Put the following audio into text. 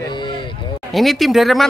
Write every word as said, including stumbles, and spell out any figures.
Ini tim dari mana?